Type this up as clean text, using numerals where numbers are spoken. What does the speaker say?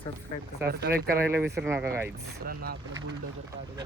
Subscribe करायला विसरू नका गाईज. मित्रांनो, आपलं बुलडोजर काढू.